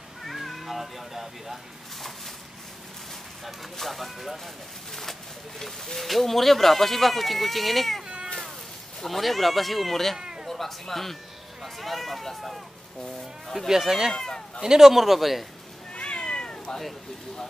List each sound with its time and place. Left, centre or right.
0.5 s cat: centre
3.7 s speech: centre
5.9 s speech: centre
9.0 s speech: centre
10.1 s cat: right
10.5 s speech: centre
13.7 s a man's voice: centre
14.1 s speech: left
14.6 s a man's voice: centre
15.9 s cat: left